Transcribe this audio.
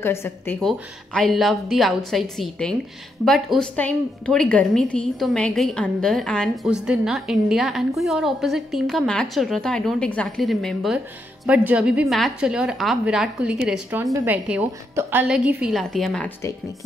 कर सकते हो। I love the outside seating, but उस टाइम थोड़ी गर्मी थी तो मैं गई अंदर। एंड उस दिन ना इंडिया एंड कोई और ऑपोजिट टीम का मैच चल रहा था, I don't exactly remember, but जब भी मैच चले और आप विराट कोहली के रेस्टोरेंट में बैठे हो तो अलग ही फील आती है मैच देखने की।